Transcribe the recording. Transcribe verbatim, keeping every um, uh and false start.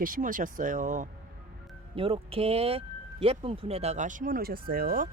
심으셨어요. 요렇게 예쁜 분에다가 심어 놓으셨어요.